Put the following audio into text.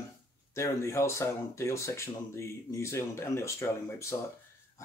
They're in the wholesale and deal section on the New Zealand and the Australian website.